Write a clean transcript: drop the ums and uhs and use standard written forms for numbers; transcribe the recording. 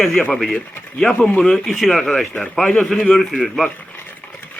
Yapabilir. Yapın bunu, için arkadaşlar. Faydasını görürsünüz. Bak.